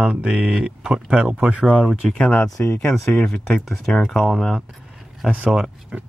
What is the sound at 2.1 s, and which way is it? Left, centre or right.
Speech, left.